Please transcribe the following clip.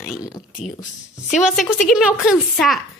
Ai, meu Deus. Se você conseguir me alcançar.